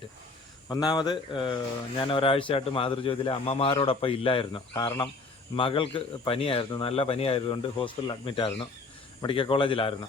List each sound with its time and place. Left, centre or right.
0.7 s a man's voice: centre